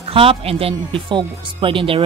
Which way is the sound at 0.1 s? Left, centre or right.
Right.